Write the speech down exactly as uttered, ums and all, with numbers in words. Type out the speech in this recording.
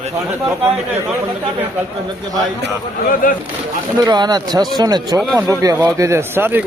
મિત્રો, આના છસો ને ચોપન રૂપિયા ભાવ થયો છે. સારી.